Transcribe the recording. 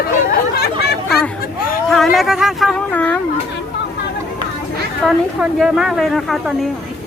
ถ่ายแม้กระทั่งเข้าห้องน้ำ ตอนนี้คนเยอะมากเลยนะคะ ตอนนี้